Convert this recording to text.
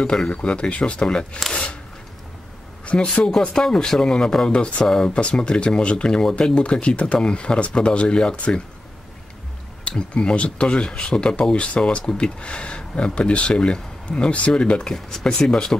Или куда-то еще вставлять. Ну, ссылку оставлю все равно на продавца. Посмотрите, может, у него опять будут какие-то там распродажи или акции. Может, тоже что-то получится у вас купить подешевле. Ну, все, ребятки, спасибо, что